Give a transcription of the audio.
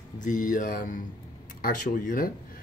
the actual unit.